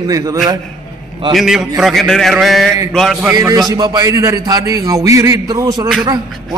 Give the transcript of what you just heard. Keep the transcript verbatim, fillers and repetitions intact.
Nih, saudara. Ini proket dari R W dua. Ini si bapak ini dari tadi ngawirid terus, saudara-saudara.